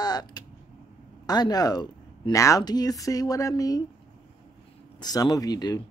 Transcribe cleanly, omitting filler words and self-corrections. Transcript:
I know. Now do you see what I mean? Some of you do.